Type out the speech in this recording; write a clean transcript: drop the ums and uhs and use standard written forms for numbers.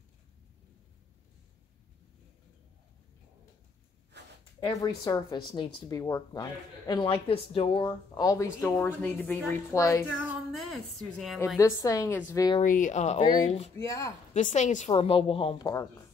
Every surface needs to be worked on. And like this door, all these doors need to be replaced. Right down on this, Suzanne. And this thing is very old. Yeah. This thing is for a mobile home park.